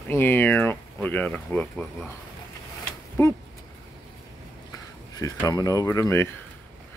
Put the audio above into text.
Look at her. Look, look, look. Boop. She's coming over to me.